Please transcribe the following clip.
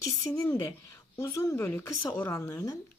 İkisinin de uzun bölü kısa oranlarının